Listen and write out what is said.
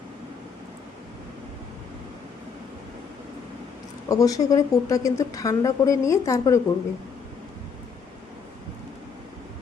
অবশ্যই করে পুরটা কিন্তু ঠান্ডা করে নিয়ে তারপরে করবে।